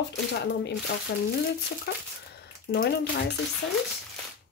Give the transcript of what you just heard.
Unter anderem eben auch Vanillezucker, 39 Cent.